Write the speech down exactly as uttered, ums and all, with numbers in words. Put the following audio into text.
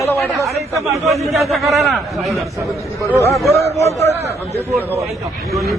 अरे, इथं महत्वाची चर्चा करा ना. बरोबर बोलतोय.